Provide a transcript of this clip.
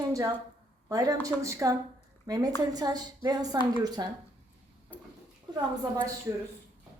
Şencal, Bayram Çalışkan, Mehmet Ali Taş ve Hasan Gürten. Kuramıza başlıyoruz.